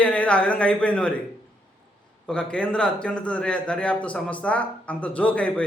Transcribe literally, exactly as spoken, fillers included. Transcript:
అనేది ఆ విధంగా అయిపోయింది. మరి ఒక కేంద్ర అత్యున్నత దర్యాప్తు సంస్థ అంత జోక్ అయిపోయింది.